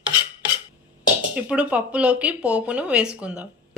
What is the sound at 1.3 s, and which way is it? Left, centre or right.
Speech, centre.